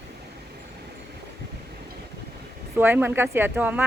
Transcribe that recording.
สวยเหมือนกับเสียจอมว่า